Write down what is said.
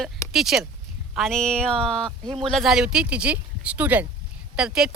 Teacher आणि ही मुलं झाली होती तिची स्टुडंट. तर ते.